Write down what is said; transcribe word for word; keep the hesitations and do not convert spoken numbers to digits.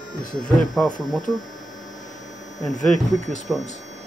It's a very powerful motor and very quick response.